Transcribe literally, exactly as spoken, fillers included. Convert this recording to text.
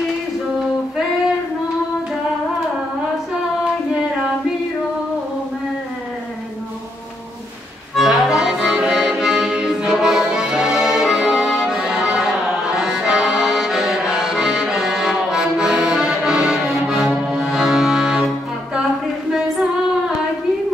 Φέρνοντας άγερα μυρωμένο. Απ' τα φρυσμένα.